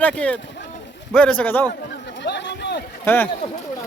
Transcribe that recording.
রাকিব বই রয়েছে, যাও। হ্যাঁ।